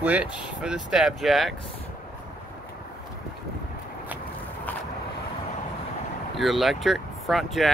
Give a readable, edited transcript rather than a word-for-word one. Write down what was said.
Switch for the stab jacks. Your electric front jack.